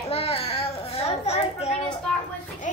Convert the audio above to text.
So first we're gonna start with the